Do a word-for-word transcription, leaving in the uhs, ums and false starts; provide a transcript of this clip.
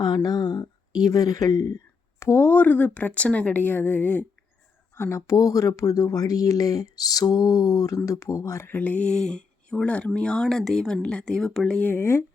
ஆனால் இவர்கள் போகிறது பிரச்சனை கிடையாது, ஆனால் போகிற பொழுது வழியிலே சோர்ந்து போவார்களே. எவ்வளோ அருமையான தேவன்ல தேவ பிள்ளையே.